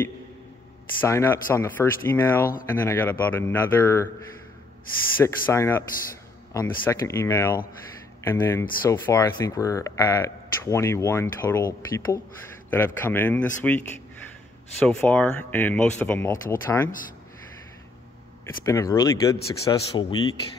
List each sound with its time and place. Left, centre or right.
1.0 s speech: centre
5.1 s speech: centre
12.6 s speech: centre
18.4 s speech: centre